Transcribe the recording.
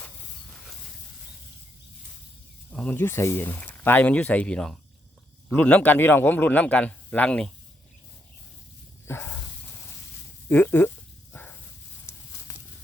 เอามันอยู่ใส่อันนี้ปลายมันอยู่ใส่พี่น้อง รุ่นน้ำกันพี่น้องผมรุ่นน้ำกันลังนี่ เออเออ